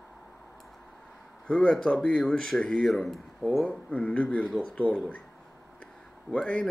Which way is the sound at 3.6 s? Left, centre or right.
Left.